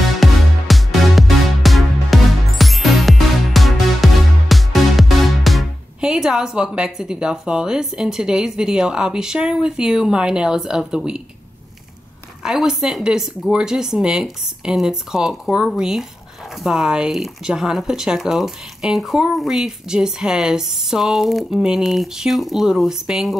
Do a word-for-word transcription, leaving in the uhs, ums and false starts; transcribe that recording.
Hey dolls, welcome back to Diva Doll Flawless. In today's video, I'll be sharing with you my nails of the week. I was sent this gorgeous mix and it's called Coral Reef by Johanna Pacheco. And Coral Reef just has so many cute little spangles.